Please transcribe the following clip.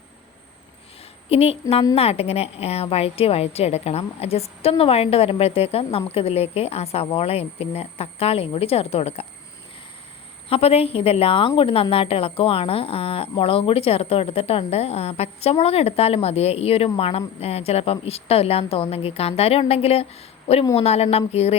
ഇനി നന്നായിട്ടിങ്ങനെ വഴറ്റി വഴറ്റി എടുക്കണം. ജസ്റ്റ് ഒന്ന് വഴണ്ട് വരുമ്പോഴത്തേക്ക് നമുക്കിതിലേക്ക് ആ സവോളയും പിന്നെ തക്കാളിയും കൂടി ചേർത്ത് കൊടുക്കാം. അപ്പോൾ ദേ ഇതെല്ലാം കൂടി നന്നായിട്ട് ഇളക്കുവാണ്. മുളകും കൂടി ചേർത്ത് കൊടുത്തിട്ടുണ്ട്. പച്ചമുളക് എടുത്താലും മതിയേ, ഈ ഒരു മണം ചിലപ്പം ഇഷ്ടമില്ലാന്ന് തോന്നുമെങ്കിൽ. കാന്താരി ഉണ്ടെങ്കിൽ ഒരു മൂന്നാലെണ്ണം കീറി.